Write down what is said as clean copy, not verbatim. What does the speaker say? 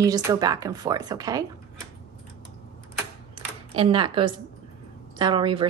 You just go back and forth, okay? And that'll reverse.